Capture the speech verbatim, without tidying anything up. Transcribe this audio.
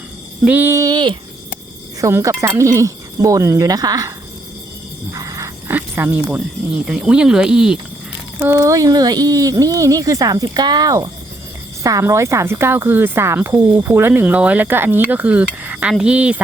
ดี สมกับสามีบ่นอยู่นะคะ สามีบ่นนี่ตัวนี้อุ้ยยังเหลืออีก เออยังเหลืออีก นี่นี่คือสามสิบเก้า สามร้อยสามสิบเก้าคือสามภูภูละหนึ่งร้อยแล้วก็อันนี้ก็คืออันที่